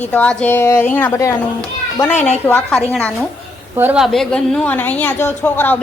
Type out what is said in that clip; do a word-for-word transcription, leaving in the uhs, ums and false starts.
તો આજે રીંગણા બટેટાનું બનાવી નાખ્યું, આખા રીંગણાનું ભરવા બેગનનું. અને અહીંયા જો છોકરાઓ.